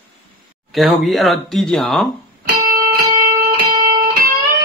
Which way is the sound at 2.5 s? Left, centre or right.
Right.